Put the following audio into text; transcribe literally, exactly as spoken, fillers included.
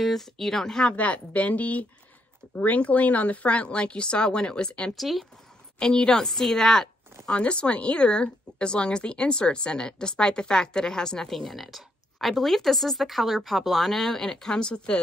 You don't have that bendy wrinkling on the front like you saw when it was empty. And you don't see that on this one either, as long as the insert's in it, despite the fact that it has nothing in it. I believe this is the color Poblano, and it comes with the